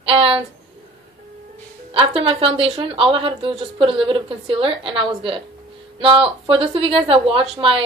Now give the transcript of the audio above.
And after my foundation, all I had to do was just put a little bit of concealer and I was good. Now, for those of you guys that watched my